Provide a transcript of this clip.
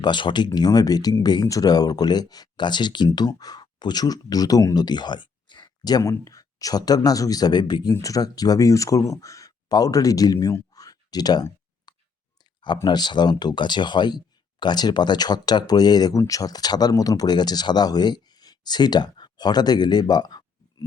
বা সঠিক নিয়মে baking baking soda ব্যবহার করলে গাছের কিন্তু প্রচুর দ্রুত উন্নতি হয়। যেমন ছত্রাকনাশক হিসাবে বেকিং সোডা কীভাবে ইউজ করব? পাউডারি ডিলমিউ যেটা আপনার সাধারণত গাছে হয়, গাছের পাতায় ছত্রাক পড়ে যায়, দেখুন ছাতার মতন পড়ে গেছে সাদা হয়ে, সেইটা হটাতে গেলে বা।